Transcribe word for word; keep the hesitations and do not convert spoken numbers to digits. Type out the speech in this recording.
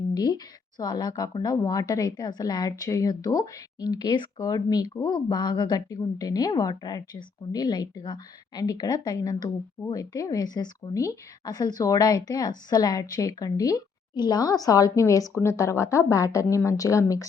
So అలా కాకుండా water అయితే అసలు యాడ్ చేయొద్దు. In case curd మీకు బాగా గట్టిగా ఉంటేనే వాటర్ యాడ్ చేసుకోండి లైట్గా. అండ్ ఇక్కడ తగినంత ఉప్పు అయితే వేసేసుకొని అసలు సోడా అయితే అస్సలు యాడ్ చేయకండి. ఇలా సాల్ట్ని వేసుకున్న తర్వాత బ్యాటర్ని మంచిగా మిక్స్.